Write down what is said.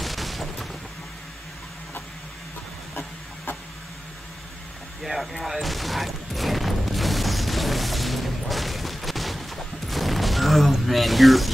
Yeah, because I can't working. Oh man, you're.